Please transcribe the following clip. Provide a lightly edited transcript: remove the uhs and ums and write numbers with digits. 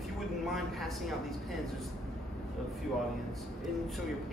If you wouldn't mind passing out these pens, there's a few audience in some of your.